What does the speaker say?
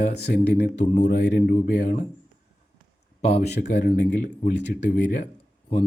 സെൻറ്റിന് 90,000 രൂപയാണ്. അപ്പോൾ ആവശ്യക്കാരുണ്ടെങ്കിൽ വിളിച്ചിട്ട് വരിക.